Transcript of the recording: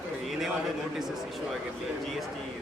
ಏನೇ ಒಂದು notices issue ಆಗಿರಲಿ, GST.